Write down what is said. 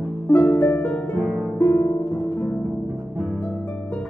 (no speech)